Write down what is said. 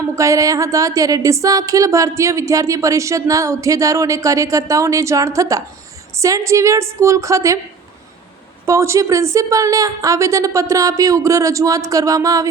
મુકાઈ રહ્યા હતા, ત્યારે ડીસા અખિલ ભારતીય વિદ્યાર્થી પરિષદના હોદ્દેદારો અને કાર્યકર્તાઓને જાણ થતાં Saint Xavier school ખાતે પહોંચી પ્રિન્સિપાલને આવેદનપત્ર આપી ઉગ્ર રજૂઆત કરવામાં આવી.